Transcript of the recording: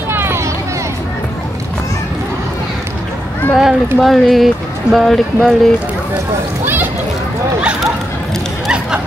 Balik, balik, balik, balik.